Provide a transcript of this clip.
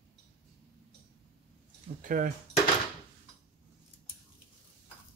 Okay.